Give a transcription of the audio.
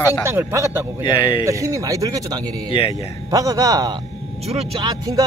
생땅을 박았다고 그냥. 예. 그러니까 힘이 많이 들겠죠 당연히. 예. 박아가 줄을 쫙 튕가.